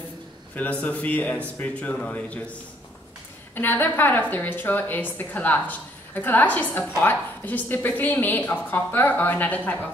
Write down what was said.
Philosophy and spiritual knowledges. Another part of the ritual is the kalash. A kalash is a pot which is typically made of copper or another type of